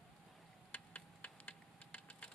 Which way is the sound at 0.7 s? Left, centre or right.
Left.